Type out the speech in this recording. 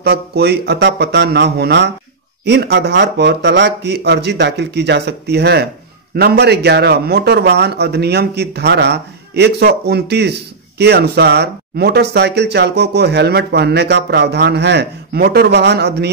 तक कोई अता पता न होना, इन आधार पर तलाक की अर्जी दाखिल की जा सकती है। नंबर 11, मोटर वाहन अधिनियम की धारा 129 के अनुसार मोटरसाइकिल चालकों को हेलमेट पहनने का प्रावधान है। मोटर वाहन अधिनियम।